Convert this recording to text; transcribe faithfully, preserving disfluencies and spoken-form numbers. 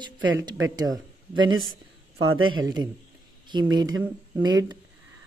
Felt better when his father held him. He made him made.